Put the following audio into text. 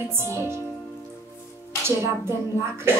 Bogăției. Ce rabdă în lacrimi.